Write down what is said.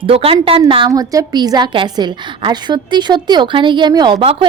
দোকানটার নাম হচ্ছে পিৎজা ক্যাসেল। আর সত্যি সত্যি ওখানে গিয়ে আমি অবাক হয়ে